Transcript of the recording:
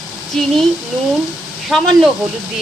চিনি, নুন, সামান্য হলুদ দিয়ে।